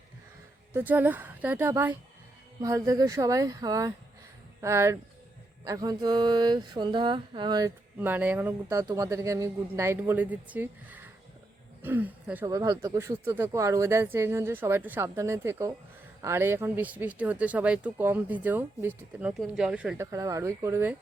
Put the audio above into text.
তো চলো, tata, by, ভালো থেকো সবাই। আর এখন তো সন্ধ্যা, আমার মানে এখনও তাও তোমাদেরকে আমি গুড নাইট বলে দিচ্ছি। সবাই ভালো থেকো, সুস্থ থেকো। আর ওয়েদার চেঞ্জ হচ্ছে, সবাই একটু সাবধানে থেকো। আর এই এখন বৃষ্টি বৃষ্টি হচ্ছে, সবাই একটু কম ভিজো, বৃষ্টিতে নতুন জল, শরীরটা খারাপ আরোই করবে।